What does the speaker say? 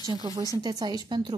Că voi sunteți aici pentru